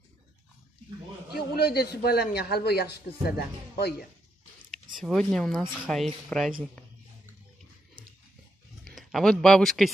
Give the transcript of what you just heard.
Ki ulayda shu bolamga halvo yaxshi qilsa-da. Oyi. Сегодня у нас хаит праздник. А вот бабушка.